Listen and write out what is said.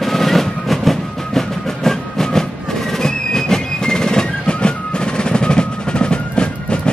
(no speech)